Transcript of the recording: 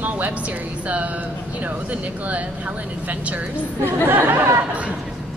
Small web series of, you know, the Nicola and Helen adventures.